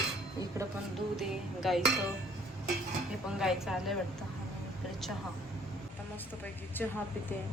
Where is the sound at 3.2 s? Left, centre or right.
Centre.